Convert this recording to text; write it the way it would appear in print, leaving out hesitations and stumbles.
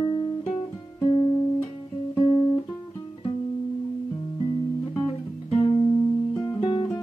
(no speech)